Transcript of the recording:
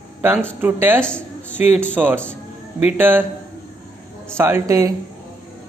Tongues to taste sweet, sour, bitter, salty.